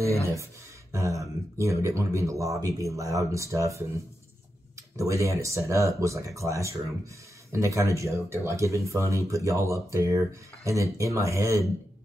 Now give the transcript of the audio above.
If, you know, didn't want to be in the lobby being loud and stuff. And the way they had it set up was like a classroom. And they kind of joked. They're like, it'd been funny, put y'all up there. And then in my head,